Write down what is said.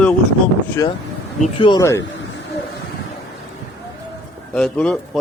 Kuş konmuş ya. Tutuyor orayı. Evet, bunu.